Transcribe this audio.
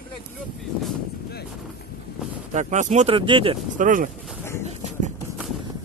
Так, нас смотрят дети. Осторожно.